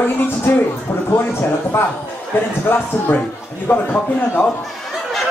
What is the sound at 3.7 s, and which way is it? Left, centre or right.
Speech, left.